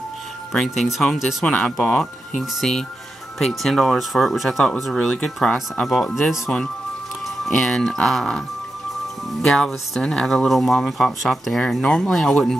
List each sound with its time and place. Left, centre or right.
0.5 s speech: centre
1.4 s speech: centre
2.5 s speech: centre